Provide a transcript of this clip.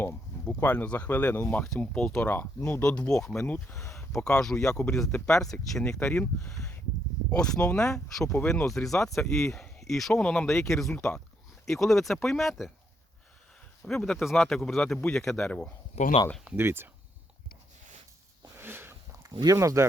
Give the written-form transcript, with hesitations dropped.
Буквально за хвилину, максимум полтора, ну до 2 минут покажу, як обрізати персик чи нектарин. Основне, що повинно зрізатися і що воно нам дає, який результат. І коли ви це поймете, ви будете знати, як обрізати будь-яке дерево. Погнали, дивіться. Є в нас дерево.